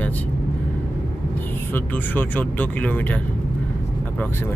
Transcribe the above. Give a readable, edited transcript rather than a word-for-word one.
আছে। So 214 kilometre approximate.